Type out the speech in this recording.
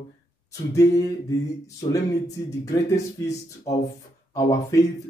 Today, the solemnity, the greatest feast of our faith,